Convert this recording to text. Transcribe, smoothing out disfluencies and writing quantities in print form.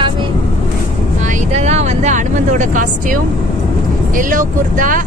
இதெல்லாம் வந்து அனுமந்தோட costume. Yellow kurta.